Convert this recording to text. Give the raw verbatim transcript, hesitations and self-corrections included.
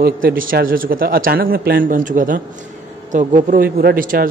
एक तो डिस्चार्ज हो चुका था, अचानक में प्लान बन चुका था, तो गोप्रो भी पूरा डिस्चार्ज।